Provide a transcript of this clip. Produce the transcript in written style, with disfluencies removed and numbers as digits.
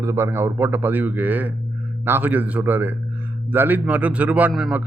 பாருங்க. அவர் போட்ட பதிவுக்கு நாகஜோதி சொல்கிறாரு, தலித் மற்றும் சிறுபான்மை மக்கள்.